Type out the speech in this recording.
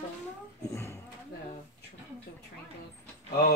The train book. Oh.